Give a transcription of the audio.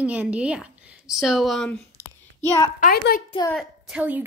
And yeah. So, yeah, I'd like to tell you